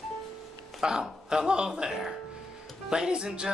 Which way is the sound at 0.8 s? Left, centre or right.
Centre.